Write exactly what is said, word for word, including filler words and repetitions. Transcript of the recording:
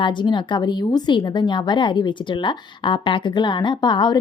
മസാജിങ്ങിനൊക്കെ അവർ use ചെയ്യുന്നത് ഞവര അരി വെച്ചിട്ടുള്ള പാക്കുകളാണ്. അപ്പോൾ ആ ഒരു